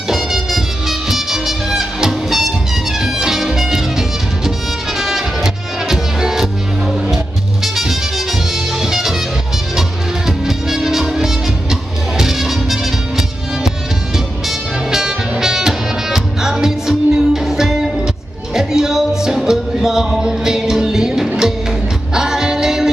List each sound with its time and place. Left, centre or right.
0.1 s music: centre
14.9 s music: centre